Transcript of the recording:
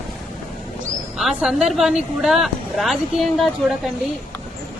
ఆ సందర్భాన్ని కూడా రాజకీయంగా చూడకండి.